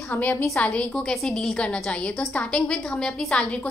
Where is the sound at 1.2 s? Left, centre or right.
Centre.